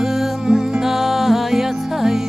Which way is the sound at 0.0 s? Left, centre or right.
Centre.